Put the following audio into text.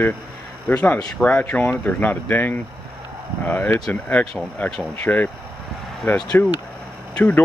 There's not a scratch on it. There's not a ding. It's in excellent, excellent shape. It has two doors.